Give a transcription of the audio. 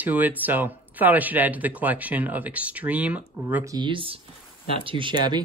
To it, so thought I should add to the collection of extreme rookies. Not too shabby.